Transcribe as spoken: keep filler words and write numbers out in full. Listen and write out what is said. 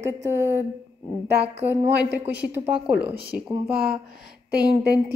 Decât dacă nu ai trecut și tu pe acolo și cumva te identifici.